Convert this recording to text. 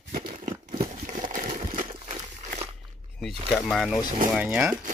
Ini juga mano semuanya.